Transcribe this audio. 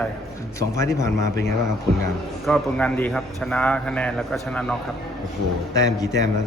ครับ สองไฟต์ที่ผ่านมาเป็นไงบ้างครับผลงาน ก็ผลงานดีครับ ชนะคะแนนแล้วก็ชนะน็อกครับ โอ้โห แต้มกี่แต้มแล้ว